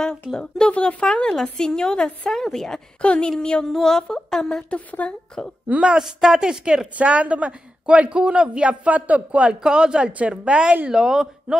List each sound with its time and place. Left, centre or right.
0.3 s speech: centre
0.7 s a woman's voice: left; by 2.8 s centre
3.0 s a woman's voice: left; by 4.6 s centre
4.6 s a woman's voice: left
5.4 s a woman's voice: centre
5.9 s speech: centre
7.0 s a man's voice: right
9.6 s speech: centre
10.9 s speech: centre